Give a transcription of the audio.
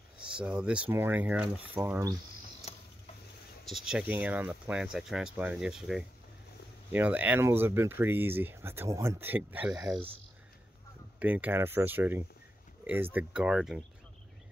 So this morning here on the farm, just checking in on the plants I transplanted yesterday. You know, the animals have been pretty easy, but the one thing that has been kind of frustrating is the garden.